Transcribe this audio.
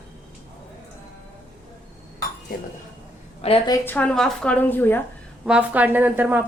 हे बघा, आणि आता एक छान वाफ काढून घेऊया. वाफ काढल्यानंतर मग.